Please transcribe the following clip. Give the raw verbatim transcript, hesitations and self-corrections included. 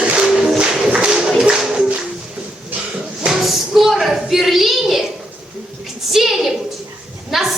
Вот скоро в Берлине где-нибудь на.